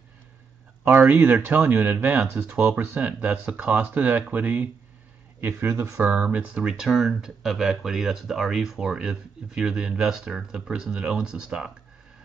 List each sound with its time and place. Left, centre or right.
0.8 s speech: right
5.6 s speech: right
6.1 s speech: centre